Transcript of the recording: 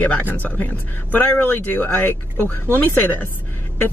Get back in sweatpants. But I really do. Let me say this. If